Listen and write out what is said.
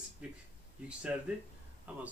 Yükseldi ama.